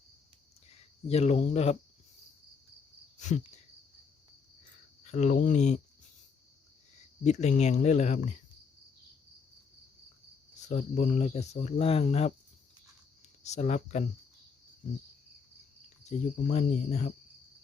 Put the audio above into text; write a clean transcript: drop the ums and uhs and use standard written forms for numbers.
อย่าหลงนะครับ คันหลงนี่ บิดแรงแงงเลยแหละครับนี่ สอดบนแล้วก็สอดล่างนะครับ สลับกัน จะอยู่ประมาณนี้นะครับ